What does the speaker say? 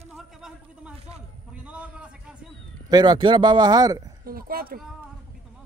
Mejor que baje un poquito más el sol, porque no va a volver a secar siempre. ¿Pero a qué hora va a bajar? A las 4.